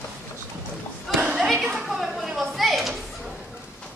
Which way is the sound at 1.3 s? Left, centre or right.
Centre.